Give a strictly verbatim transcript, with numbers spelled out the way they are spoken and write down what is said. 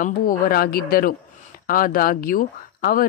ನಂಬುವವರಾಗಿದ್ದರು. ಆದಾಗ್ಯೂ ಅವರು.